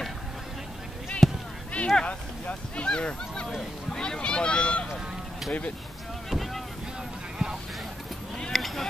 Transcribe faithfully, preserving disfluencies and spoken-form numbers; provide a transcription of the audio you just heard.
Yes, yes. Who's there? Come on, Diego. Save it.